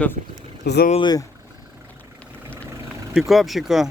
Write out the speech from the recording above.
Завели пікапчика.